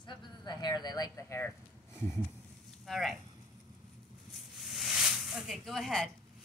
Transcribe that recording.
Except for the hair, they like the hair. All right. Okay, go ahead.